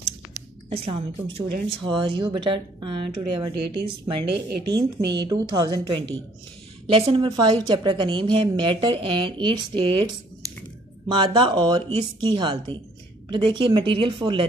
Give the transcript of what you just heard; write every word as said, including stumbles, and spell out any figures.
अस्सलाम वालेकुम students, how are you बेटा? Today our date is Monday, eighteenth May two thousand twenty. Lesson number five, chapter का name है matter and its states, मादा और इसकी हालतें। बेटा देखिए, मटेरियल फॉर।